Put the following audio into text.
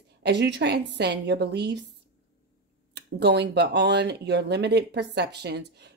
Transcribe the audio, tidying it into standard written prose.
As you transcend your beliefs, going beyond your limited perceptions,